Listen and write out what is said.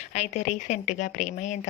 అయితే రీసెంట్గా ప్రేమ ఎంత.